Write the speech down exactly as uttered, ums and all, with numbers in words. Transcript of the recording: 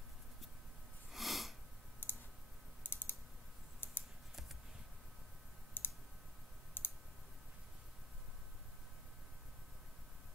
(no speech)